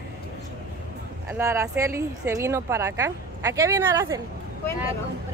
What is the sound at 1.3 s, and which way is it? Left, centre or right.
Speech, centre.